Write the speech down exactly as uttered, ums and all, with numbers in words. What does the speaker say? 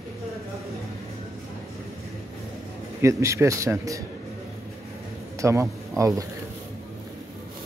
yetmiş beş sent. Tamam, aldık.